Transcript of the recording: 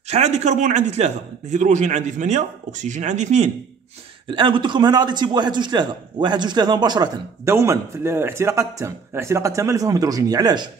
شحال عندي كربون؟ عندي 3، هيدروجين عندي 8، أكسجين عندي 2. الآن قلت لكم هنا غادي تسيب 1 2 3، 1 2 3 مباشرة دوما في الاحتراقات التام، الاحتراقات التامة اللي فيهم هيدروجينيه. علاش؟